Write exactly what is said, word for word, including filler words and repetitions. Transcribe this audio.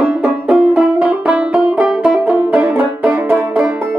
(no speech)